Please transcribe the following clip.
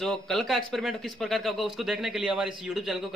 जो कल का एक्सपेरिमेंट किस प्रकार का होगा उसको देखने के लिए हमारे इस यूट्यूब चैनल को।